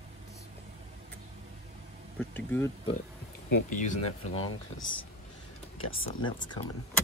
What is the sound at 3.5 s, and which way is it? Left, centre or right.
Speech, left.